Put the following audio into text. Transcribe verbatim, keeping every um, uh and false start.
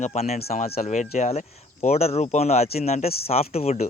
పన్నెండు సంవత్సరాలు వెయిట్ చేయాలి. పౌడర్ రూపంలో వచ్చిందంటే సాఫ్ట్ వుడ్.